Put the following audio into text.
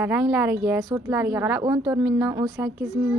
Ranglariga, sortlariga qarab 14 mingdan 18 ming.